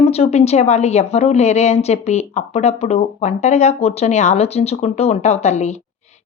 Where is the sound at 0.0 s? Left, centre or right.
Left.